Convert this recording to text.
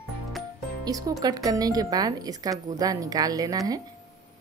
इसको कट करने के बाद इसका गूदा निकाल लेना है।